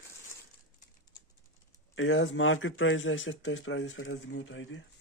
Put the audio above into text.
یہِ حظ مارکیٹ پرٛایس آسہِ اَتھ، تٔتھۍ پرٛایزَس پٮ۪ٹھ حظ دِمو تۄہہِ تہِ۔